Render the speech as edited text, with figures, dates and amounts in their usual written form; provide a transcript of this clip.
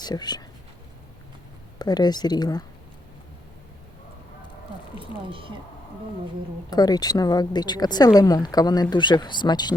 Це вже перезріла. Так, пішла ще дома вирву. Коричнева дичка. Це лимонка, вони дуже смачні.